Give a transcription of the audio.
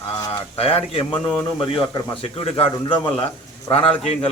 టయానికి ఎంఎన్ఓను మరియు అక్కడ మా సెక్యూరిటీ గార్డు ఉండడం వల్ల ప్రాణాలకి ఏం.